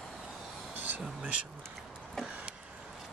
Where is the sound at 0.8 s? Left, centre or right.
Right.